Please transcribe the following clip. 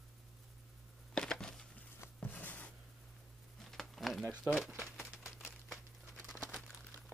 Alright, next up.